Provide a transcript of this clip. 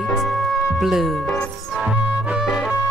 Blues.